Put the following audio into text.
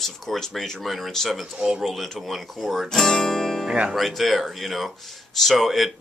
Of chords, major, minor, and seventh, all rolled into one chord. Yeah. Right there, you know. So it.